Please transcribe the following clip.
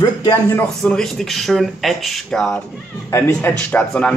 Würde gern hier noch so einen richtig schönen Edgeguard. Nicht Edgeguard, sondern